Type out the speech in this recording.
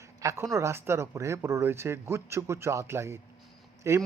এখনও রাস্তার ওপরে পড়ে রয়েছে গুচ্ছ গুচ্ছ আতলা ইট। এই।